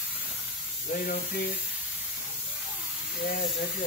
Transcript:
They don't see it? Yeah, it's right there.